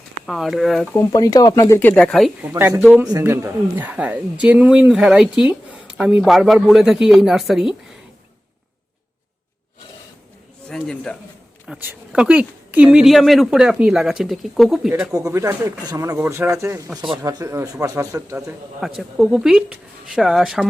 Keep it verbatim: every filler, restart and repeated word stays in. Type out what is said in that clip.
আর কোম্পানিটাও আপনাদেরকে দেখাই। Company একদম সিনজেন্টা। হ্যাঁ, জেনুইন ভ্যারাইটি, আমি বারবার বলে থাকি এই নার্সারি। সিনজেন্টা। আচ্ছা কাকু, এই কি মিডিয়ামের উপরে আপনি লাগাচ্ছেন? এটা কি কোকোপিট? এটা কোকোপিট আছে, একটু সামান্য গোবর সার আছে, super super phosphate আছে। আচ্ছা, কোকোপিট।